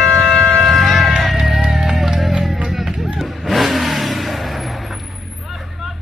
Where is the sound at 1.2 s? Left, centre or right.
Centre.